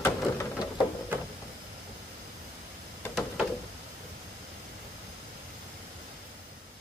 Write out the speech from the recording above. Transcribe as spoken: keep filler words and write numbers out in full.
(no speech)